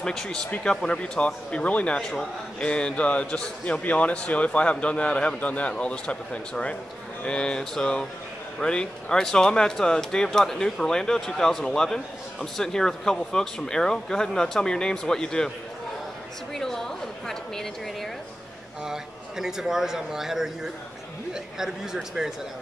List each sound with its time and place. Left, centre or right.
0.0 s a man's voice: centre
16.5 s a man's voice: centre
18.9 s a man's voice: centre